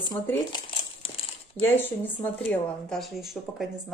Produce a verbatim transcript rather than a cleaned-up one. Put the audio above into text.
Смотреть. Я еще не смотрела, даже еще пока не знаю.